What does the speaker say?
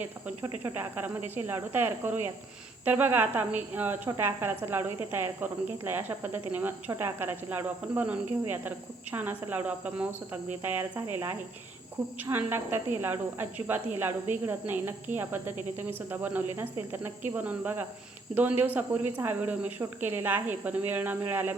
आपण छोट्या छोट्या आकारामध्ये जे लाडू तयार करूयात. तर बघा, आता मी छोट्या आकाराचा लाडू इथे तयार करून घेतला आहे. अशा पद्धतीने छोट्या आकाराचे लाडू आपण बनवून घेऊया. तर खूप छान असा लाडू आपला मऊसूत अगदी तयार झालेला आहे. खूप छान लागतात हे लाडू, अजिबात हे लाडू बिघडत नाही. नक्की या पद्धतीने तुम्ही सुद्धा बनवले नसतील तर नक्की बनवून बघा. 2 दिवसापूर्वीच हा व्हिडिओ मी शूट केलेला आहे, पण वेळ न मिळाल्यामुळे.